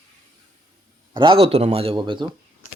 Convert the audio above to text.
रागवतो ना माझ्या बाबा तू?